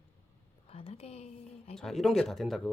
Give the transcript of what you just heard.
환하게. 아이고. 자, 이런 게 다 된다.